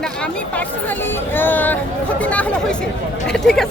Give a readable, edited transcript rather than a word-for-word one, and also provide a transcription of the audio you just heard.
আমি পার্সোনালি ক্ষতি না হলে হয়েছে, ঠিক আছে।